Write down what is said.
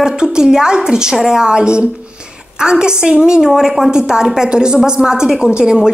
Per tutti gli altri cereali, anche se in minore quantità. Ripeto, il riso basmati ne contiene